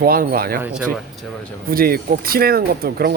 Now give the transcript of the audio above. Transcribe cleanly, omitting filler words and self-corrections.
좋아하는 거 아니야? 혹시? 아니, 제발 제발 제발. 굳이 꼭 티내는 것도 그런.